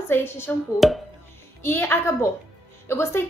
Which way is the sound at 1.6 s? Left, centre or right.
Left.